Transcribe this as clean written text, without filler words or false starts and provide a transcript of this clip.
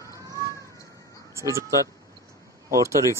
Çocuklar orta.